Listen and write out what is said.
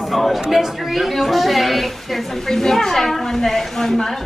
Mystery milkshake. There's a free milkshake one day, one month.